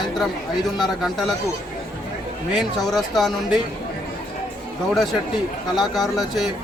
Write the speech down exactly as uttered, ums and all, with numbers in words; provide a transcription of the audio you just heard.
సాయంత్రం ఐదున్నర గంటలకు మెయిన్ చౌరస్తా నుండి గౌడశెట్టి కళాకారులచే.